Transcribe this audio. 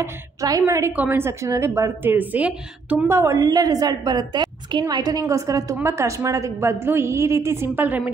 Try ಮಾಡಿ comment ಸೆಕ್ಷನಲ್ಲಿ ಬರ್ದು ತಿಳಿಸಿ. ತುಂಬ ಒಳ್ಳೆ ರಿಸಲ್ಟ್ ಬರುತ್ತೆ. ಸ್ಕಿನ್ ವೈಟನಿಂಗೋಸ್ಕರ ತುಂಬ ಖರ್ಚು ಮಾಡೋದಕ್ಕೆ ಬದಲು ಈ ರೀತಿ ಸಿಂಪಲ್ ರೆಮಿಡಿ.